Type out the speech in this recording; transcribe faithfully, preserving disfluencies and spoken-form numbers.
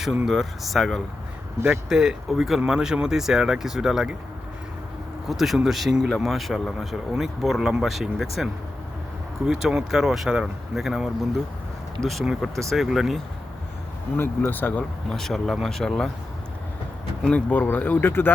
সুন্দর ছাগল, দেখতে অবিকল মানুষের মতোই চেহারাটা কিছুটা লাগে। কত সুন্দর শিংগুলা, মাশাআল্লাহ মাশাআল্লাহ, অনেক বড় লম্বা শিং, দেখছেন? খুবই চমৎকার ও অসাধারণ। দেখেন আমার বন্ধু দুষ্টুমি করতেছে এগুলো নিয়ে। অনেকগুলো ছাগল, মাশাআল্লাহ মাশাআল্লাহ, অনেক বড় বড়। ওইটা একটু।